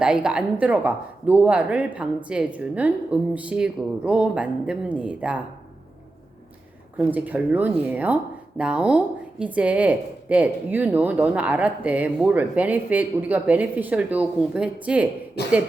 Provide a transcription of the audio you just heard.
나이가 안 들어가. 노화를 방지해주는 음식으로 만듭니다. 그럼 이제 결론이에요. Now 이제 that you know, 너는 알았대. 뭐를? benefit, 우리가 beneficial도 공부했지. 이때.